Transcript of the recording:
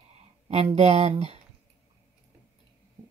And then